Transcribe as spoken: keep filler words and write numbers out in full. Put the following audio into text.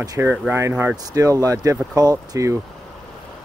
Here at Rinehart, still uh, difficult to